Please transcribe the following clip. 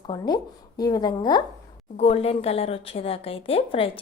ఈ విధంగా golden colour వచ్చేదాకా అయితే ఫ్రై.